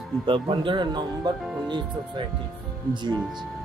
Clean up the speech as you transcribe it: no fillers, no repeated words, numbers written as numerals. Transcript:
तब? 15 नवंबर 1937। जी।